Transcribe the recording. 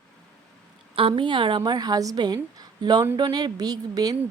আমি আর আমার হাজবেন্ড লন্ডনের বিগ বেন।